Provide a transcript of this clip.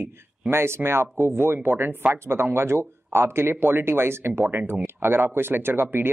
मैं इसमें आपको वो इंपॉर्टेंट फैक्ट्स बताऊंगा जो आपके लिए polity wise important होंगे। अगर आपको इस लेक्चर का PDF